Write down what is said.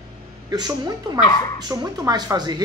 Eu sou muito mais fazer.